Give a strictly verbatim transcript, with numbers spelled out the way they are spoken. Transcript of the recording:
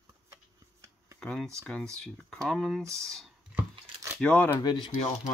Ganz, ganz viele Commons. Ja, dann werde ich mir auch mal